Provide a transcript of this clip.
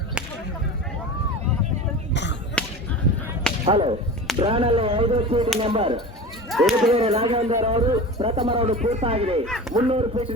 Hello, ಡ್ರಾನಲ್ಲಿ 5 ಚೀಟಿ number ಎರುಪೂರು Raghavendra ಅವರು. ಪ್ರಥಮ ರೌಂಡ್ ಪೂರ್ತಾಗಿದೆ. 300 ಫೀಟ್.